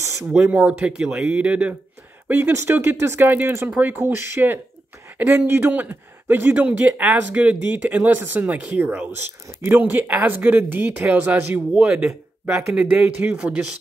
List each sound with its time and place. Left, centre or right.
0.0 s a sound: right
0.3 s speech: centre
11.7 s speech: centre